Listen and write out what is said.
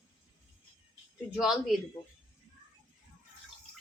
একটু জল দিয়ে দেবো।